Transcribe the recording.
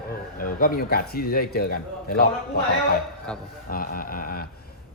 เออก็มีโอกาสที่จะได้เจอกันในรอบต่อๆไป ครับผม อ่า